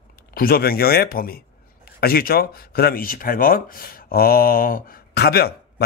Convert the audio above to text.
구조 변경의 범위. 아시겠죠? 그 다음에 28번. 가변.